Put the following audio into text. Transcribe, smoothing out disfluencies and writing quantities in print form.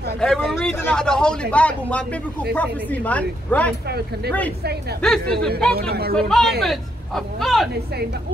Hey, we're reading out of the Holy Bible, man. Biblical prophecy, man. Right? Read. This is the book of the commandments of God.